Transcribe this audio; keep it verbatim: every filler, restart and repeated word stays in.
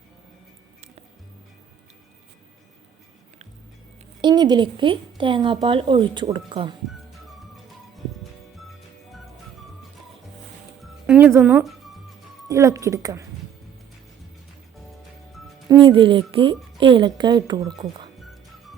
ഇനി ഇതിലേക്ക് തേങ്ങാപ്പാൽ ഒഴിച്ചു കൊടുക്കാം. ഇനി ഇതൊന്ന് ഇളക്കിയെടുക്കാം. ഇനി ഇതിലേക്ക് ഏലക്ക ഇട്ട് കൊടുക്കുക.